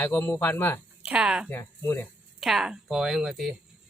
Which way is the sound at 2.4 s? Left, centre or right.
Centre.